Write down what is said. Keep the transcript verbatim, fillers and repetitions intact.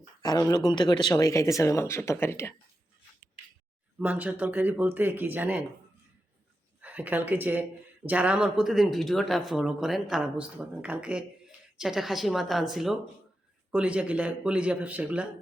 কারণ হলো ঘুম থেকে ওইটা সবাই খাইতে চাবে মাংসের তরকারিটা। মাংসের তরকারি বলতে কি জানেন, কালকে যে যারা আমার প্রতিদিন ভিডিওটা ফলো করেন তারা বুঝতে পারবেন, কালকে চারটা খাসির মাথা আনছিল, কলিজা গিলা, কলিজা ব্যবসাগুলা।